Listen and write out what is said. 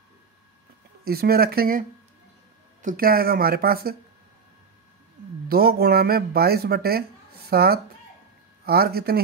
इसमें रखेंगे तो क्या आएगा हमारे पास, 2 गुणा में 22/7, आर कितनी।